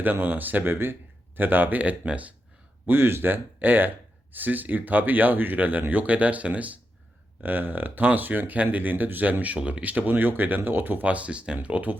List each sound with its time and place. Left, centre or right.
0.0 s speech: right
2.8 s speech: right
9.8 s speech: right
11.0 s speech: right